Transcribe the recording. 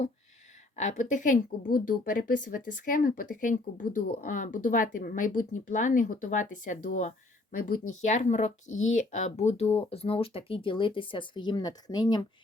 Потихеньку буду переписувати схеми, потихеньку буду будувати майбутні плани, готуватися до майбутніх ярмарок і буду знову ж таки ділитися своїм натхненням.